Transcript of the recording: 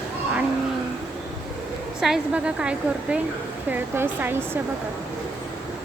आणि साईज बघा काय करतोय, खेळतोय साईजचं बघा.